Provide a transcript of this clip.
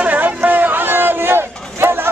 الهمة عالية.